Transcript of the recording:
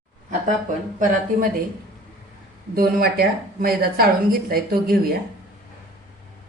आता आपण परातीमध्ये 2 वाट्या मैदा चाळून घेतलाय, तो घेऊया.